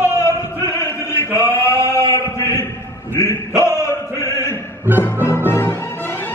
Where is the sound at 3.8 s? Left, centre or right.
Left.